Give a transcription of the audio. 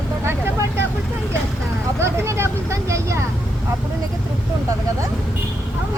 కష్టపడి డబ్బులతో చేస్తా, వచ్చిన డబ్బులతో చెయ్య. అప్పుడు నీకు తృప్తి ఉంటుంది కదా. అవును.